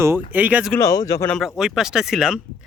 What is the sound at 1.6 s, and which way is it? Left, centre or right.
Speech, centre.